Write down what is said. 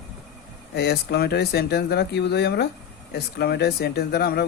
এই exclamatory sentence দ্বারা কি বুঝাই আমরা? এক্সক্লামেটরি সেন্টেন্স দ্বারা আমরা